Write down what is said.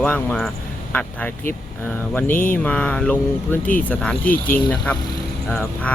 ว่างมาอัดถ่ายคลิปวันนี้มาลงพื้นที่สถานที่จริงนะครับ พา